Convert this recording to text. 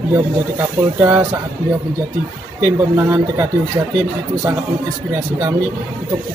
Beliau menjadi Kapolda, saat beliau menjadi tim pemenangan TKD Jatim, itu sangat menginspirasi kami untuk.